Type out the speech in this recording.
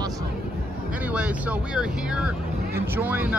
Awesome. Anyway, so we are here enjoying.